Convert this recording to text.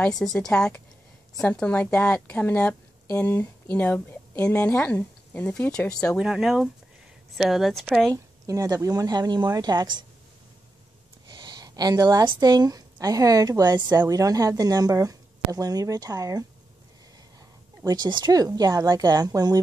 ISIS attack, something like that coming up in Manhattan in the future. So we don't know. So let's pray, that we won't have any more attacks. And the last thing I heard was we don't have the number of when we retire, which is true. Yeah, like when we